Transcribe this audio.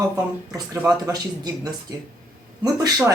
Вам розкривати ваші здібності. Ми пишаємося.